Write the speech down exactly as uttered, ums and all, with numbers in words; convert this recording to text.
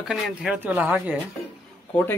ಅಂತ ಹೇಳ್ತೀವಲ್ಲ, ಹಾಗೆ ಕೋಟೆ.